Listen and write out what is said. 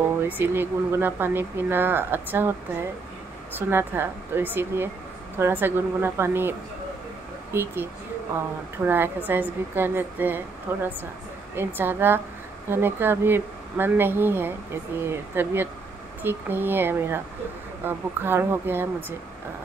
इसीलिए गुनगुना पानी पीना अच्छा होता है, सुना था, तो इसीलिए थोड़ा सा गुनगुना पानी पी के और थोड़ा एक्सरसाइज भी कर लेते हैं थोड़ा सा। लेकिन ज़्यादा करने का भी मन नहीं है क्योंकि तबीयत ठीक नहीं है मेरा, बुखार हो गया है मुझे।